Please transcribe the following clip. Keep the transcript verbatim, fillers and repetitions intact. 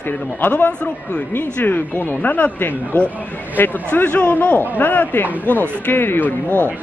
けれども、アドバンスロックにじゅうごのななてんご、えっと、通常のななてんごのスケールよりも。